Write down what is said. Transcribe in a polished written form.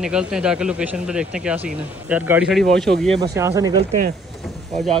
निकलते हैं, जाकर लोकेशन पे देखते हैं क्या सीन है। यार गाड़ी शाड़ी वॉश हो गई है, बस यहाँ से निकलते हैं और जाके।